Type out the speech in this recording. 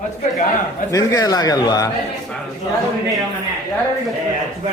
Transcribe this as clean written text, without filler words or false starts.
ನಿನ್ಗೆ ಎಲ್ಲ ಆಗಲ್ವಾ?